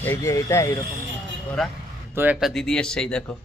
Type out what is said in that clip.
এই যে এটা এরকম করা। তো একটা দিদি এসছে, এই দেখো।